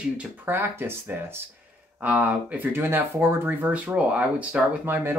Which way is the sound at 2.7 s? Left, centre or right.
Right.